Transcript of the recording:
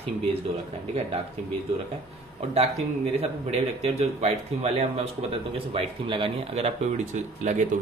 Theme based हो रखा है, ठीक है, dark theme based हो रखा है। और डार्क थीम मेरे साथ बढ़िया भी लगती है। और जो व्हाइट थीम वाले हैं मैं उसको बताता हूँ कैसे व्हाइट थीम लगानी है। अगर आपको वीडियो लगे तो।